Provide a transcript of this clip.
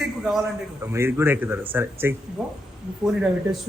ఎక్కువ కావాలంటే. మీరు కూడా ఎక్కుతారు. సరే చెయ్యి. ఇగో, నువ్వు ఫోన్ ఇక్కడ పెట్టేసి.